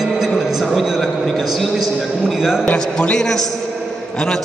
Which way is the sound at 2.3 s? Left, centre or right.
Centre.